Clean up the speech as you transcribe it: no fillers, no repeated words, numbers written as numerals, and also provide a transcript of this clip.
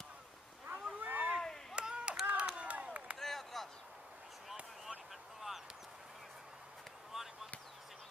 Bravo Luis! Bravo! Tre atrás. Fuori per provare. Provare quanto.